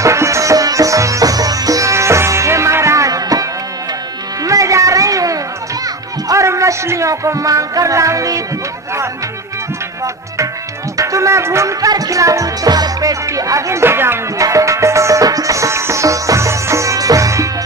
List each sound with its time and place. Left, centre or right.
0.0 s music: right
6.2 s speech: right
11.0 s music: right
11.9 s speech: right
14.4 s music: right